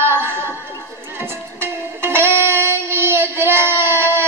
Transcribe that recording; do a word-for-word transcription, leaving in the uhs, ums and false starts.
ماني يدرى.